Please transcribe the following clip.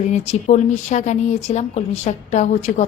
নিচ্ছি। কলমি শাক আনিয়েছিলাম, কলমি শাকটা হচ্ছে।